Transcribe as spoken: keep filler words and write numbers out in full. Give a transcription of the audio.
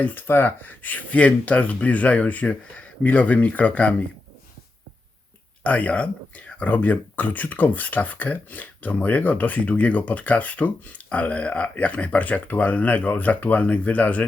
Państwa, święta zbliżają się milowymi krokami. A ja robię króciutką wstawkę do mojego dosyć długiego podcastu, ale jak najbardziej aktualnego, z aktualnych wydarzeń.